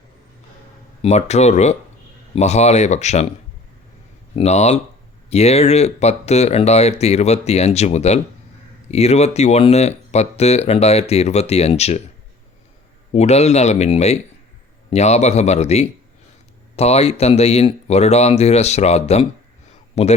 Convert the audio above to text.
மற்றொரு மகாலயபக்ஷம். நாள் 7/10/2025 முதல் 21/10/2025. உடல் நலமின்மை, ஞாபக மறதி, தாய் தந்தையின் வருடாந்திர ஸ்ராத்தம்.